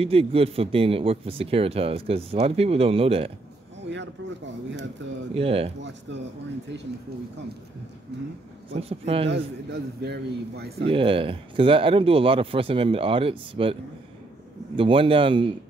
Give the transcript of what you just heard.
You did good for being at work for Securitas, because a lot of people don't know that. Oh, we had a protocol. We had to watch the orientation before we come. Mm-hmm. I'm surprised. It does vary by site. Yeah, because I don't do a lot of First Amendment audits, but the one down